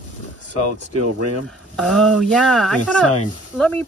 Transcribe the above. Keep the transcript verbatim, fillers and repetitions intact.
Solid steel ram. Oh, yeah. I gotta, let me